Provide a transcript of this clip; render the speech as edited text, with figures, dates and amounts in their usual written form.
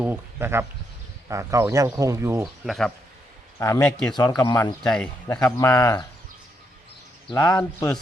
นะครับ เก่ายังคงอยู่นะครับ แม่เกสรก็มั่นใจนะครับมา ล้านเปอร์